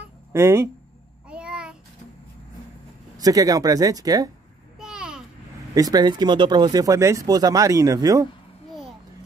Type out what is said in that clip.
Hein? Você quer ganhar um presente? Quer? Esse presente que mandou pra você foi minha esposa Marina, viu?